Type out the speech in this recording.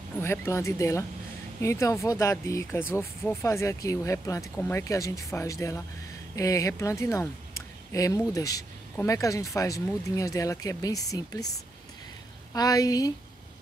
O replante dela. Então, vou dar dicas, vou fazer aqui o replante, como é que a gente faz dela. Replante não, mudas. Como é que a gente faz mudinhas dela, que é bem simples. Aí,